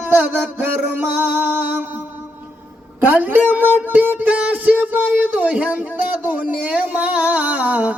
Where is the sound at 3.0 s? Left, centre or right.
Right.